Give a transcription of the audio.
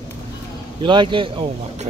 You like it? Oh my God.